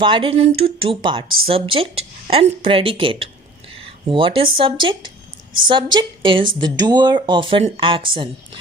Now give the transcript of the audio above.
Divided into two parts, subject and predicate. What is subject? Subject is the doer of an action.